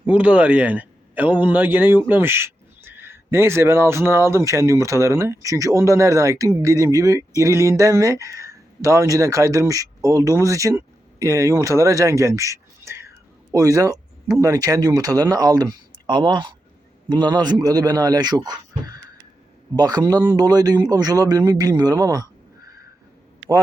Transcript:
Buradalar yani. Ama bunlar gene yumurtlamış. Neyse, ben altından aldım kendi yumurtalarını. Çünkü onu da nereden ayıktım? Dediğim gibi iriliğinden ve daha önceden kaydırmış olduğumuz için yumurtalara can gelmiş. O yüzden bunların kendi yumurtalarını aldım. Ama bunlar nasıl yumurtladı, ben hala şok. Bakımdan dolayı da yumurtlamış olabilir mi bilmiyorum ama.